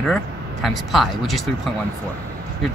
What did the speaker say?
Times pi, which is 3.14. Your